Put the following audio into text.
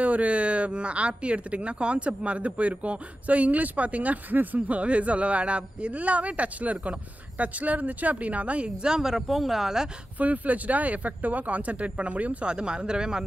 ஒரு ஆப்டி எடுத்துட்டிங்கன்னா கான்செப்ட் மறந்து போயிருக்கும். ஸோ இங்கிலீஷ் பார்த்தீங்க அப்படின்னா சும்மாவே சொல்ல வேணாம், எல்லாமே டச்சில் இருக்கணும். டச்சில் இருந்துச்சு அப்படின்னா தான் எக்ஸாம் வரப்போ உங்களால் ஃபுல் ஃப்ளெஜ்டாக எஃபெக்டிவாக கான்சென்ட்ரேட் பண்ண முடியும். ஸோ அது மறந்துடவே.